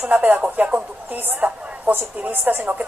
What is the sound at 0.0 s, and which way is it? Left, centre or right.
A woman's voice, right.